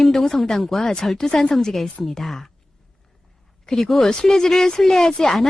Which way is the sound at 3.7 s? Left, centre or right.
Left.